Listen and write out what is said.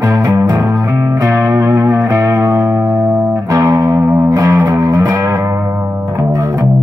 (no speech)